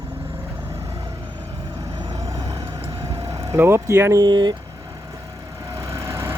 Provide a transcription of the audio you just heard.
ระบบเกียร์นี่